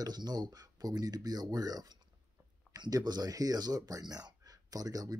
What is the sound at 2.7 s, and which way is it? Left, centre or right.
Speech, right.